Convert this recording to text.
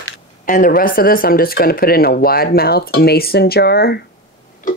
And the rest of this, I'm just going to put in a wide mouth mason jar.